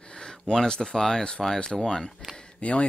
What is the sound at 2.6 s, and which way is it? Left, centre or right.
Speech, left.